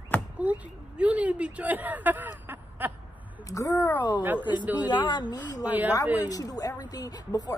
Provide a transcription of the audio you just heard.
You need to be trying. Girl, it's beyond me. Like, why wouldn't you do everything before?